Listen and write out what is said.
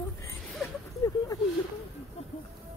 Yung ano.